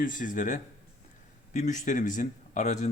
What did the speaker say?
Bugün sizlere bir müşterimizin aracın